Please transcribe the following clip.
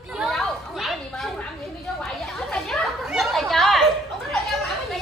Đâu, ông làm gì mà ông làm gì đi cho hoài vậy? Ông là cho. Ông là cho.